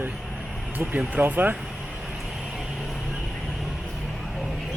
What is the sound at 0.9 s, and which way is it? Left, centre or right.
Speech, right.